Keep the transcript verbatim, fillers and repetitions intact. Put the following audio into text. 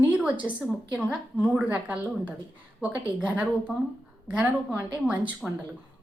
నీరు వచ్చేసి ముఖ్యంగా మూడు రకాల్లో ఉంటుంది. ఒకటి ఘన రూపము. ఘన రూపం అంటే మంచు కొండలు.